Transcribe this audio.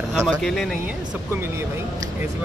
हम अकेले नहीं हैं, सबको मिली है भाई, ऐसी।